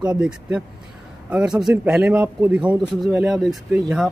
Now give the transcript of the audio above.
आप देख सकते हैं। अगर सबसे पहले मैं आपको दिखाऊं तो सबसे पहले आप देख सकते हैं यहाँ।